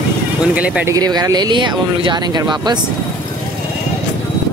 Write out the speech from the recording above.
उनके लिए पेडिग्री वगैरह ले ली है। अब हम लोग जा रहे हैं घर वापस।